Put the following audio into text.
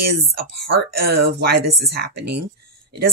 is a part of why this is happening. It doesn't.